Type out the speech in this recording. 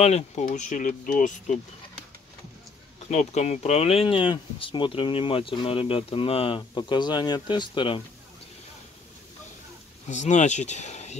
Получили доступ к кнопкам управления. Смотрим внимательно, ребята, на показания тестера. Значит,